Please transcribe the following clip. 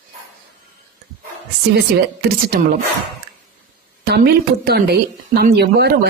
சிவசிவ திருச்சிற்றம்பலம். தமிழ் புத்தாண்டை நாம் எவ்வாறு